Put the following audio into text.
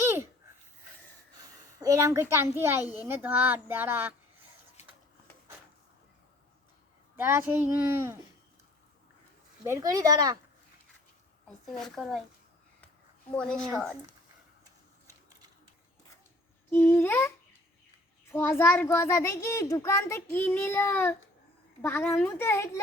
এরম করে টানতে আই, এনে ধর, দাঁড়া দাঁড়া, সেই বের করি, দাঁড়া, আইসে বের কর ভাই। মনে সর। কি রে, ফজার গজা দেখি দোকান থেকে কি নিল, বাগান মতো হেঁটল।